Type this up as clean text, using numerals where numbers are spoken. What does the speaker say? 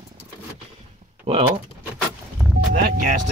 Well, that gas